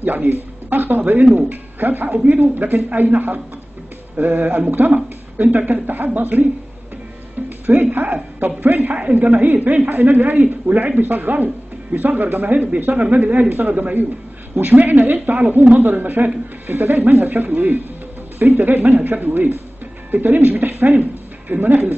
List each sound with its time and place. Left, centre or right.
0.0 s speech: right
7.4 s speech: right
8.9 s a man's voice: right
11.0 s speech: right